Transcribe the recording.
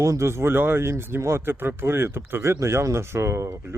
Дозволяє їм знімати прапори. Тобто видно явно, що